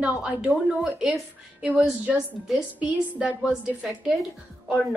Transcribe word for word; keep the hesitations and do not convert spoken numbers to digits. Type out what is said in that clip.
Now I don't know if it was just this piece that was defected or not.